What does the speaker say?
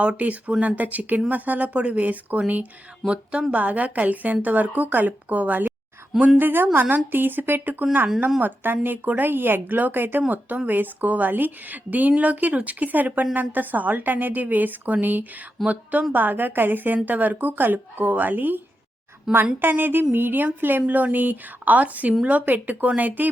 పావు tea spoon అంత chicken masala పొడి వేసుకొని మొత్తం బాగా కలిసేంత వరకు కలుపుకోవాలి. ముందుగా మనం తీసి పెట్టుకున్న అన్నం మొత్తాన్ని కూడా ఈ ఎగ్లోకి అయితే మొత్తం వేసుకోవాలి. దీనిలోకి రుచికి సరిపడినంత సాల్ట్ అనేది వేసుకొని మొత్తం బాగా కలిసేంత వరకు కలుపుకోవాలి. మంట అనేది మీడియం ఫ్లేమ్లోని ఆర్ సిమ్లో పెట్టుకొని అయితే.